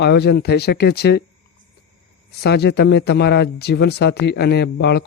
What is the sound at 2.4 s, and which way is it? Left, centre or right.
Speech, left.